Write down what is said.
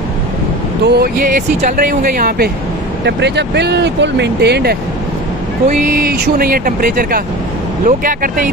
तो ये एसी चल रहे होंगे यहाँ पे, टेम्परेचर बिल्कुल मेंटेन्ड है, कोई इशू नहीं है टेम्परेचर का। लोग क्या करते हैं?